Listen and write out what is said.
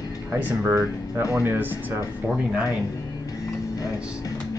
Heisenberg. That one is to 49. Nice.